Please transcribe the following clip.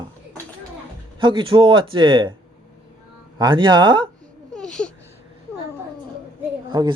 혁이 주워왔지? 아니야? 혁이.